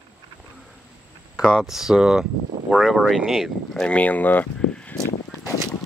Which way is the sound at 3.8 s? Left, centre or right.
Left.